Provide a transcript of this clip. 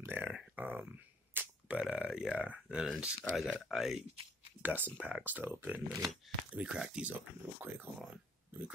There. But yeah, and I got some packs to open. Let me crack these open real quick. Hold on. Let me.